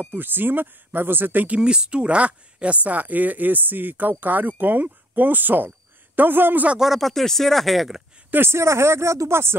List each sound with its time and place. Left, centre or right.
0.0 s speech: right
1.6 s speech: centre; by 6.7 s right
6.8 s speech: centre
8.3 s speech: right